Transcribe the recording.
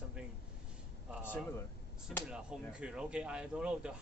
Something similar. Similar 洪拳. Okay, I don't know the.